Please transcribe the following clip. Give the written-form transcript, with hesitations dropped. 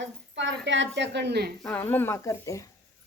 पार्ट्या आत्याकडनं. हा, मम्मा करते.